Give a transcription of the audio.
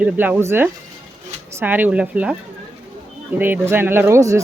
இது ப்ளவுஸு. சாரீ உள்ள ஃபுல்லாக இதே டிசைன், நல்லா ரோஸ்.